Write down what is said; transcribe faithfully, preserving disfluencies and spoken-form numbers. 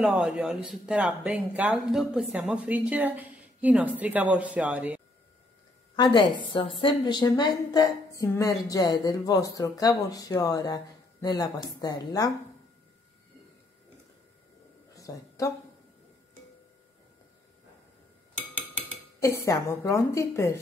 L'olio risulterà ben caldo, possiamo friggere i nostri cavolfiori. Adesso semplicemente immergete il vostro cavolfiore nella pastella. Perfetto. E siamo pronti per